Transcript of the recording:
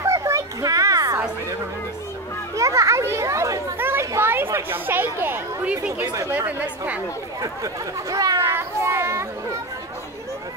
Look like cows. Yeah, but I feel like their like bodies like shaking. Who do you think used to live in this pen? Giraffe.